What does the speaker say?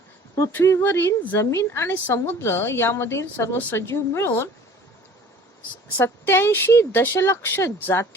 पृथ्वीवरील जमीन आणि समुद्र यामधील सर्व सजीव मिळून 87 दशलक्ष जाती.